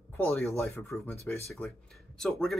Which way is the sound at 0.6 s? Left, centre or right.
Centre.